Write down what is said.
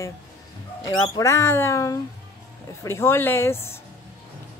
evaporada, frijoles.